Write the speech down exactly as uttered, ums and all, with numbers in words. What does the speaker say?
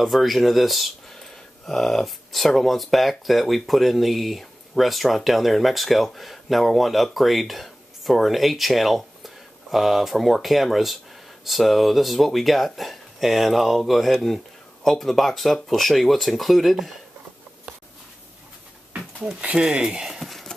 Version of this uh, several months back that we put in the restaurant down there in Mexico. Now we're wanting to upgrade for an eight channel uh, for more cameras. So this is what we got, and I'll go ahead and open the box up. We'll show you what's included. Okay.